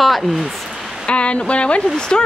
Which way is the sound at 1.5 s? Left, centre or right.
Left.